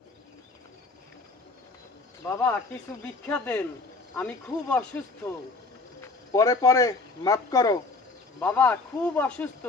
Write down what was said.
বাবা, কিছু ভিক্ষা দেন, আমি খুব অসুস্থ। পরে পরে, মাফ করো। বাবা, খুব অসুস্থ।